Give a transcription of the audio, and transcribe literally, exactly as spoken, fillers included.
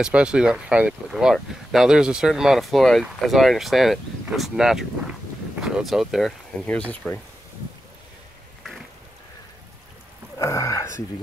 Especially not the kind they put in the water. Now there's a certain amount of fluoride, as I understand it, that's natural. So it's out there, and here's the spring. Uh, see if you can.